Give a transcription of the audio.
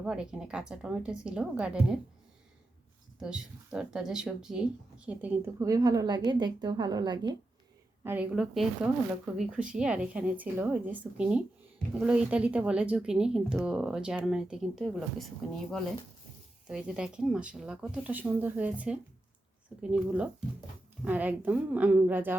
আর এখানে কাঁচা টমেটো ছিল গার্ডেনের। তো তরতাজা সবজি খেতে কিন্তু খুবই ভালো লাগে, দেখতেও ভালো লাগে। আর এগুলো পেয়ে তো আমরা খুবই খুশি। আর এখানে ছিল ওই যে সুকিনি, এগুলো ইতালিতে বলে জুকিনি, কিন্তু জার্মানিতে কিন্তু এগুলোকে সুকিনি বলে। তো এই যে দেখেন মাশাআল্লাহ কতটা সুন্দর হয়েছে সুকিনিগুলো। আর একদম আমরা যা।